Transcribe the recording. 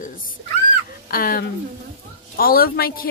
All of my kids.